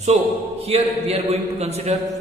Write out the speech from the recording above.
So here we are going to consider.